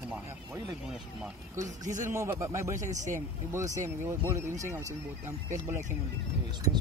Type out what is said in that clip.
Kumar. Yeah. Why you like Bhuvneshwar Kumar? Because he's more, but my bowling is the same. We bowl the same. We bowl in swing out both. I'm pace bowler like him only. Okay, Swing.